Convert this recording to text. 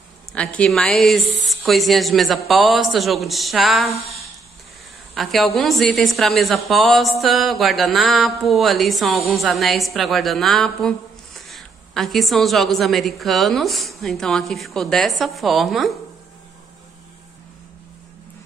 Aqui mais coisinhas de mesa posta, jogo de chá. Aqui alguns itens para mesa posta, guardanapo, ali são alguns anéis para guardanapo. Aqui são os jogos americanos, então aqui ficou dessa forma.